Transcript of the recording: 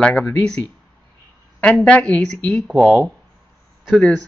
Length of the DC. And that is equal to this.